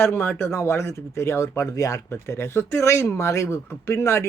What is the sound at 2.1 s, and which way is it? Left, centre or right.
Speech, left.